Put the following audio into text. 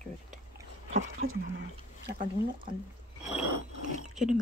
쫄깃해. 바삭하진 않아요. 약간 눅눅한 기름이.